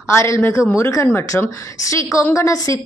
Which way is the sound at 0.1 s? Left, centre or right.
Left.